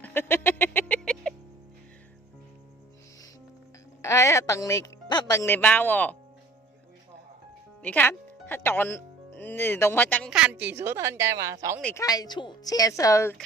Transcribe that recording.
哎呀，等你，他等你包哦。你看，他转，你懂吗？张看几十天在嘛，从你开出车车。